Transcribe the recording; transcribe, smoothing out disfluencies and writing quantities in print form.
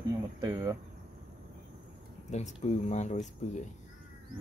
មកទើ ដឹងស្ពឺប្រហែល100ស្ពឺអី។